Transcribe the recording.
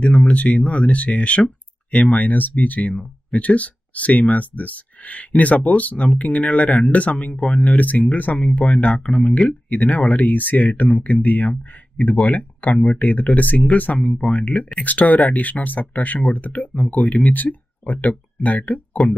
നമ്മൾ ചെയ്യുന്നു, അതിനുശേഷം A minus B ചെയ്യുന്നു, which is same as this. ഇനി സപ്പോസ് നമുക്കിങ്ങനെയുള്ള രണ്ട് സമ്മിങ് പോയിന്റിനെ ഒരു single summing point ആക്കണമെങ്കിൽ ഇതിനെ വളരെ ഈസി ആയിട്ട് നമുക്ക് എന്ത് ചെയ്യാം, ഇതുപോലെ കൺവേർട്ട് ചെയ്തിട്ട് ഒരു സിംഗിൾ സമ്മിങ് പോയിന്റിൽ എക്സ്ട്രാ ഒരു അഡീഷണൽ സബ്ട്രാക്ഷൻ കൊടുത്തിട്ട് നമുക്ക് ഒരുമിച്ച് ഒറ്റ ഇതായിട്ട് കൊണ്ടുവരാം.